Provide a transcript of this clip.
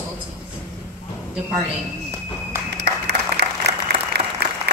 Departing.